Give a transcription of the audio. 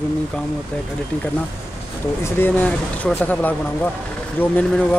काम होता है एडिटिंग करना, तो इसलिए मैं छोटा सा ब्लॉग बनाऊंगा, जो मेन मेन होगा।